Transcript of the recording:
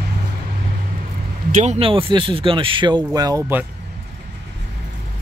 Don't know if this is going to show well, but